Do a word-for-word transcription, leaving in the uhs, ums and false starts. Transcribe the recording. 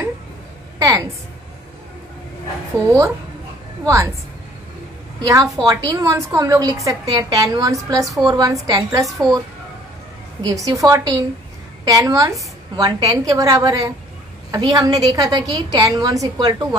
Tens, four ones. यहाँ fourteen once को हम लोग लिख सकते हैं ten ones plus four ones, ten plus four gives you fourteen. Ten ones one ten के बराबर है। अभी हमने देखा था कि ten ones equal to.